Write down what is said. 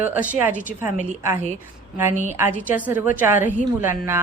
अशी आजीची फॅमिली आहे आणि आजीच्या सर्व चारही मुलांना.